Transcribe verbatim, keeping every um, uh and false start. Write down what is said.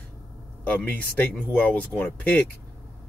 Of me stating who I was gonna pick.